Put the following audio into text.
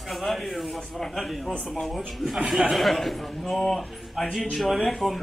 Сказали, у вас вратарь просто молочек. Но один человек, он.